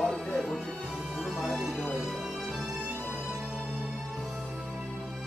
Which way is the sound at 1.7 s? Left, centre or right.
Centre.